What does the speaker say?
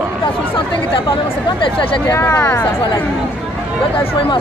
Ka 65 ta pa même 50 ta.